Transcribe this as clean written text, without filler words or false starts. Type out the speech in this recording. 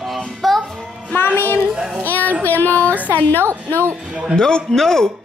Both Mommy and Grandma said nope, nope. Nope, nope.